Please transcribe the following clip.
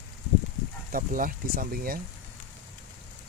Kita belah di sampingnya.